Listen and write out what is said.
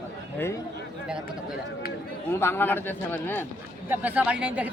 এই। দেখার কথা কইলাম। বাংলা মাটি দেশে পারবেন। বেচা বাড়ি নাই দেখে।